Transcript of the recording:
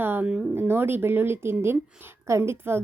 ನೋಡಿ ಬೆಳ್ಳುಳ್ಳಿ ತಿಂದು ಖಂಡಿತವಾಗಿ.